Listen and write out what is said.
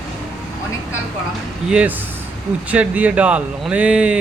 অনেক কাল করা হয়। ইয়েস, উচ্ছের দিয়ে ডাল অনেক।